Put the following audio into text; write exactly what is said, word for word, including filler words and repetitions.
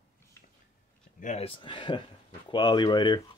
Guys, the quality right here.